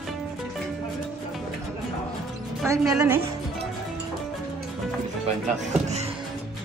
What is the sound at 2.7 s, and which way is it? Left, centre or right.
Speech, centre.